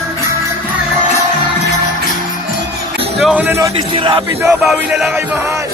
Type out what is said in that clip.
Hindi ako na-notice ni Rapido, bawi na lang kay Mahal.